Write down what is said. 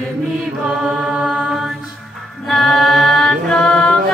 Mi bądź na drogach.